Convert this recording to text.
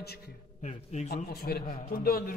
Çıkıyor. Evet, egzoz atmosfere. Bunu döndürünce.